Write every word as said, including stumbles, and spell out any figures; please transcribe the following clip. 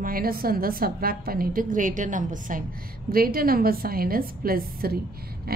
Minus வந்தால் subtract பண்ணிவிட்டு greater number sign. Greater number sign is plus three.